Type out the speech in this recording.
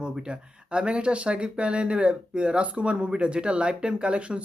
মুভিটা। আর মেগাস্টার শাকিব খানের রাজকুমার মুভিটা যেটা life time collection.